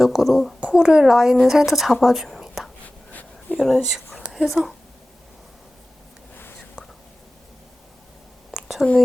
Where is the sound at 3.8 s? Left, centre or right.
Centre.